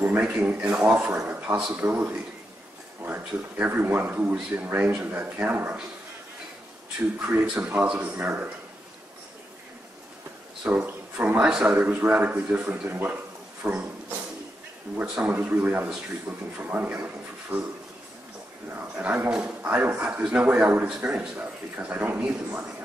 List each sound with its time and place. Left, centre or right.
0.0 s speech: right
7.2 s speech: centre
10.6 s speech: centre
12.8 s speech: right
15.3 s speech: right
18.7 s speech: centre